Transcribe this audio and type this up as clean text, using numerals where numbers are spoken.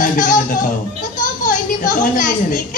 Sabi ka na totoo. Totoo po, hindi po ako Totoo naman yan eh. plastic.